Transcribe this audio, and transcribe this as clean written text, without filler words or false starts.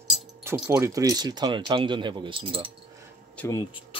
243 실탄을 장전해 보겠습니다. 지금.